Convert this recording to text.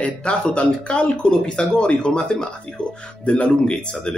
È dato dal calcolo pitagorico matematico della lunghezza delle